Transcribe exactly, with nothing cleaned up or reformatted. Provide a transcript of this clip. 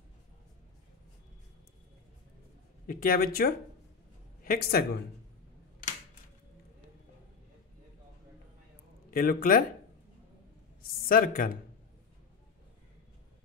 ये क्या है बच्चों? Hexagon. Yellow colour circle.